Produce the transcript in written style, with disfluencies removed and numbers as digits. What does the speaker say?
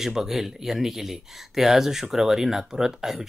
बघेल यांनी केली. ते आज शुक्रवारी नागपुरात आयोजित.